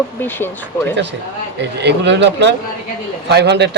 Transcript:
20 inch করে। ঠিক আছে, এই যে এগুলো হলো আপনার 500।